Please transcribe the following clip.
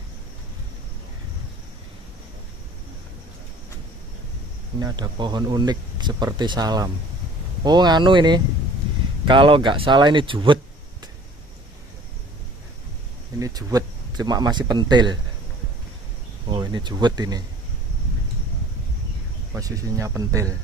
Ini ada pohon unik seperti salam. Oh, nganu ini. Kalau nggak salah ini juwet. Ini juwet, cuma masih pentil. Oh, ini juwet ini. Posisinya pentil.